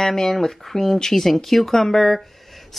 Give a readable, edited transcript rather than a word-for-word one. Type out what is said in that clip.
Salmon with cream cheese and cucumber.